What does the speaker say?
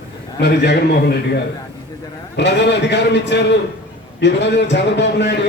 మరి జగన్మోహన్ రెడ్డి గారు ప్రజలు అధికారం ఇచ్చారు. ఈ రోజు చంద్రబాబు నాయుడు.